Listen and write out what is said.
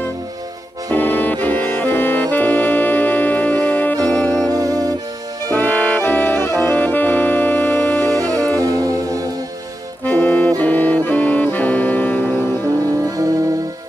(no speech)